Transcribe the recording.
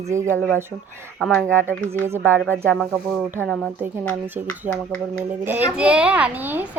ভিজেই গেল বাসন, আমার গাটা ভিজে গেছে, বারবার জামা কাপড় ওঠা নামা। তো এখানে আনিসে কিছু জামা কাপড় মেলে দিলাম। এই যে আনিস।